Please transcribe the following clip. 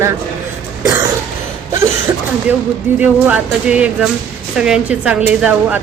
देव बुद्धी देऊ. आता जे एक्झाम सगळ्यांची चांगले जाऊ.